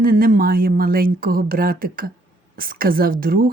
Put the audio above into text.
Немає маленького братика, сказав друг.